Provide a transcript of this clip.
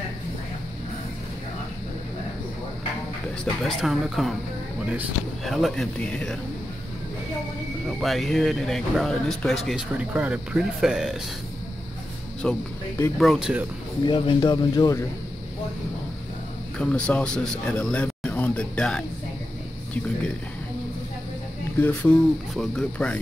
That's the best time to come when it's hella empty in here. Nobody here and it ain't crowded. This place gets pretty crowded pretty fast. So big bro tip, if you ever in Dublin, Georgia, come to Salsa's at 11 on the dot. You can get good food for a good price.